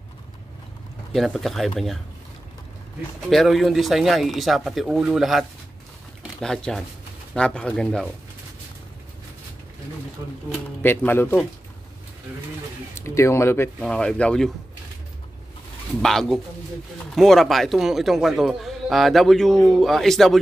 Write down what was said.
Yan ang pagkakaiba niya. Pero yung design niya, iisa, pati ulo, lahat. Lahat yan. Napakaganda oh. Pet malo to. Ito yung malupit mga ka-FW. Bago. Mura pa. Itong kwanto, SW.